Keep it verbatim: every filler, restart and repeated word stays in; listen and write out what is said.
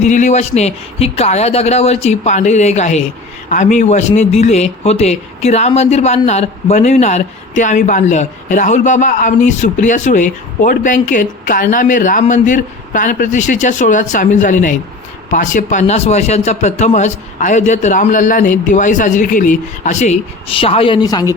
दिलेली वचने ही काळ्या दगडावरची पांढरी रेघ आहे. आम्ही वचने दिले होते की राम मंदिर बांधणार, बनविणार, ते आम्ही बांधलं. राहुल बाबा आणि सुप्रिया सुळे वोट बँकेच्या कारणाने राम मंदिर प्राणप्रतिष्ठेच्या सोहळ्यात सामील झाले नाहीत. पाचशे पन्नास वर्षांचा प्रथमच अयोध्येत रामलल्लाने दिवाळी साजरी केली, असेही शहा यांनी सांगितले.